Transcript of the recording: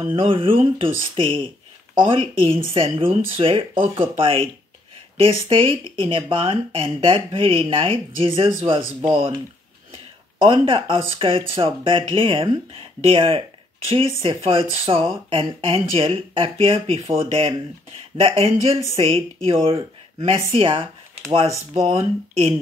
No room to stay. All inns and rooms were occupied. They stayed in a barn, and that very night Jesus was born. On the outskirts of Bethlehem, there three shepherds saw an angel appear before them. The angel said, "Your Messiah was born in